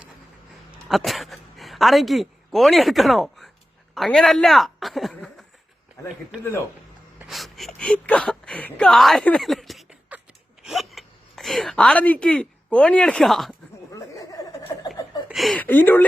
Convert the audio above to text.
ആടെനിക്ക് കോണി എടുക്കണോ? അങ്ങനല്ല. അല്ല, കിട്ടില്ലല്ലോ. കാല് മേലെ ആടെ നിക്ക്, കോണി എടുക്ക. ഇതിന്റെ ഉള്ളിൽ.